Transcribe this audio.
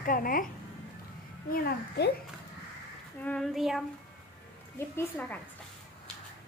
ആണ്. ഇനി നമുക്ക് എന്ത് ചെയ്യാം, ഗപ്പീസിനെ കാണിച്ചു.